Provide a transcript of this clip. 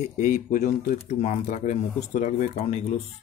এই পর্যন্ত একটু মাত্রা আকারে মুখস্থ রাখবে, কারণ এগুলো।